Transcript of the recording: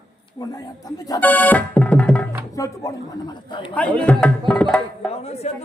உன்னை என் தங்கச்சி செத்து போன. ஐயோ. எவனோ செத்து.